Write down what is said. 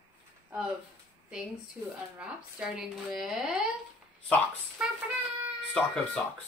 Of things to unwrap, starting with socks. Stock of socks.